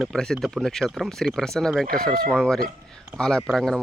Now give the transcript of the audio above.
ప్రసిద్ధ పుణ్యక్షేత్రం శ్రీ ప్రసన్న వెంకటేశ్వర స్వామివారి ఆలయ ప్రాంగణం.